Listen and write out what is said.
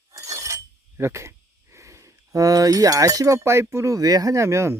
이렇게. 이 아시바 파이프를 왜 하냐면,